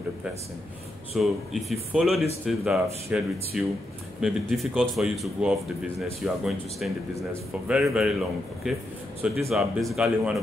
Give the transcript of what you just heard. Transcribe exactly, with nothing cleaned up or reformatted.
The person. So if you follow these tips that I've shared with you, it may be difficult for you to go off the business. You are going to stay in the business for very, very long. Okay, so these are basically one of